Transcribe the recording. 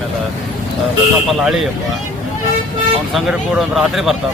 ಆಮೇಲೆ ಬಸಪ್ಪ ಲಾಳಿಯಪ್ಪ, ಅವನ ಸಂಗಡ ಕೂಡ ಒಂದು ರಾತ್ರಿ ಬರ್ತಾರೆ.